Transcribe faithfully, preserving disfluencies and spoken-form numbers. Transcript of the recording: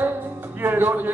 Quiero.